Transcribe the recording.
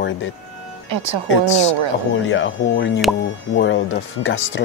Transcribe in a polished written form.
It. It's a whole new world. A whole new world of.